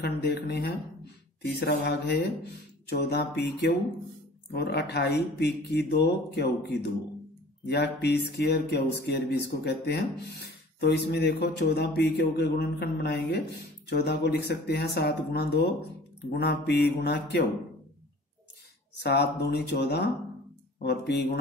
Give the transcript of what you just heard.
खंड देखने हैं। तीसरा भाग है ये 14 PQ और 28 P की 2 Q की 2, या P square Q square भी इसको कहते हैं। तो इसमें देखो 14 PQ के गुणनखंड बनाएंगे। 14 को लिख सकते हैं 7 गुणा 2 गुणा P गुणा Q, 7 दूनी 14 और P गुणा।